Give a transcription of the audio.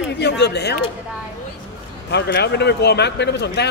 เกือบแล้ว เท่ากันแล้วไม่ต้องไปกลัวมาร์คไม่ต้องไปสนแต้ม